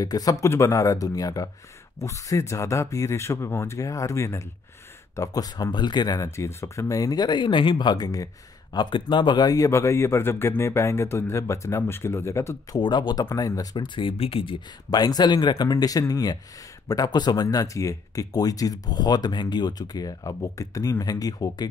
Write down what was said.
के सब कुछ बना रहा है दुनिया का, उससे ज़्यादा पी रेशियो पे पहुंच गया RVNL। तो आपको संभल के रहना चाहिए इंस्ट्रक्शन। मैं ये नहीं कह रहा ये नहीं भागेंगे, आप कितना भगाइए भगाइए, पर जब गिरने पे आएंगे तो इनसे बचना मुश्किल हो जाएगा। तो थोड़ा बहुत अपना इन्वेस्टमेंट सेव भी कीजिए। Buying selling recommendation नहीं है, बट आपको समझना चाहिए कि कोई चीज़ बहुत महंगी हो चुकी है, अब वो कितनी महंगी होके।